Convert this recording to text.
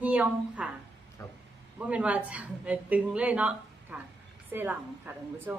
เหี่ยวค่ะ ครับ บ่แม่นว่าจะให้ตึงเลยเนาะค่ะ เซรั่มค่ะท่านผู้ชม